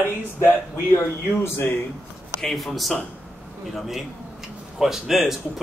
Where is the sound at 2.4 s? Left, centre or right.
Centre.